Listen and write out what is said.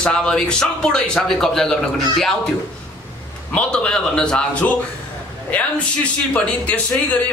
सामरिक सम्पूर्ण हिसाबले कब्जा गर्नको निम्ति आउँथ्यो। म तपाईँलाई भन्न चाहन्छु, एमसिसी पनि त्यसै गरी।